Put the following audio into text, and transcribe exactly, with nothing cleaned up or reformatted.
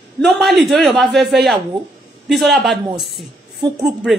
Normally, torí èèyàn bá fẹ́ fẹ́ yàwó, Bísọ́lá Badmus fún crook brain.